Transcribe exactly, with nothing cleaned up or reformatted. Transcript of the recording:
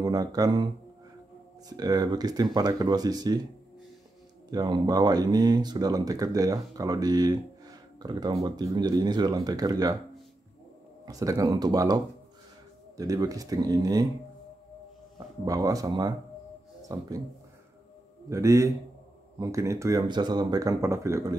Menggunakan eh, bekisting pada kedua sisi. Yang bawah ini sudah lantai kerja ya. Kalau di kalau kita membuat T-beam, jadi ini sudah lantai kerja. Sedangkan untuk balok, jadi bekisting ini bawah sama samping. Jadi mungkin itu yang bisa saya sampaikan pada video kali ini.